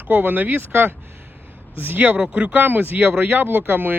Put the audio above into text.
Навіска з єврокрюками, з єврояблуками.